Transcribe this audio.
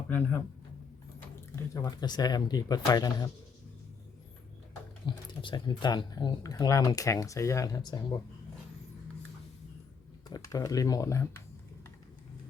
แล้วนะครับ เดี๋ยวจะวัดกระแส LED เปิดไฟแล้วนะครับ จับใส่น้ำตาลข้างล่างมันแข็งใส่ยากนะครับใส่ข้างบน กดเปิดรีโมทนะครับ